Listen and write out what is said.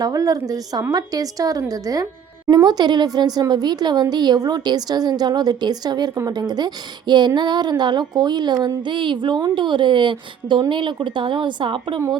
லெவலில் இருந்தது. செம்ம டேஸ்ட்டாக இருந்தது. என்னமோ தெரியல ஃப்ரெண்ட்ஸ், நம்ம வீட்டில் வந்து எவ்வளோ டேஸ்ட்டாக செஞ்சாலும் அது டேஸ்ட்டாகவே இருக்க மாட்டேங்குது. என்னதான் இருந்தாலும் கோயிலில் வந்து இவ்வளோண்டு ஒரு தொன்னையில் கொடுத்தாலும் அது சாப்பிடும் போது.